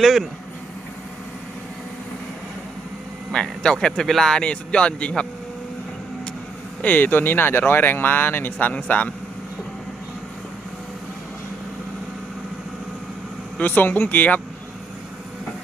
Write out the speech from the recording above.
ลื่น แหมเจ้าแคทเทอร์พิลานี่สุดยอดจริงครับ เอ้ตัวนี้น่าจะ100แรงม้านะนี่313ดูทรงบุ้งกีครับ